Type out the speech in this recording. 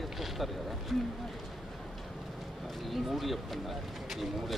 వస్తారు కదా, ఈ మూడు చెప్పండి నాకు. ఈ మూడు.